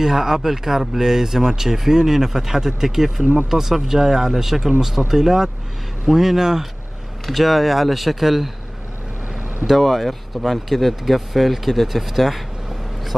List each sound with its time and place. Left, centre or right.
0.0 s speech: centre
7.2 s speech: centre